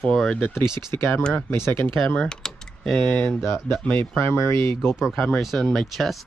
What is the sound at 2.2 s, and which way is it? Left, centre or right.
Typing, centre.